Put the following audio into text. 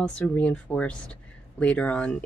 Also reinforced later on.